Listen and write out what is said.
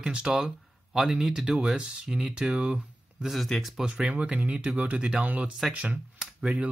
Install, all you need to do is this is the Xposed Framework, and you need to go to the download section where you'll